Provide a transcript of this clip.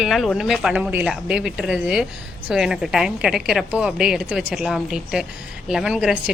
நாள் ஒன்றுமே பண்ண முடியல, அப்படியே விட்டுறது. ஸோ எனக்கு டைம் கிடைக்கிறப்போ அப்படியே எடுத்து வச்சிடலாம் அப்படின்ட்டு. Lemon grass.